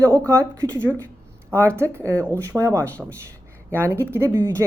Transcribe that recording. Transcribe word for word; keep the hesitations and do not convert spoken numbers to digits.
O kalp küçücük artık e, oluşmaya başlamış. Yani gitgide büyüyecek.